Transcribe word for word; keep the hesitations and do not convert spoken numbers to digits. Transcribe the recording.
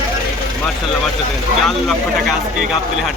মার্শাল্লাহ মার্শাল্লাহ, চার লক্ষ টাকা আজকে গাবতলী হাট।